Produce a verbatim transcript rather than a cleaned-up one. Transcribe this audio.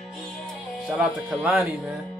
Shout out to Kehlani, man.